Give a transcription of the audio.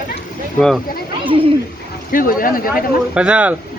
ঠিক হয়েছে, হ্যাঁ, ফয়সাল।